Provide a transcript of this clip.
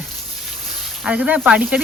அதுக்கு தான் இப்போ அடிக்கடி.